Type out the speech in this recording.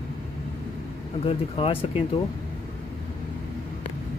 अगर दिखा सकें तो।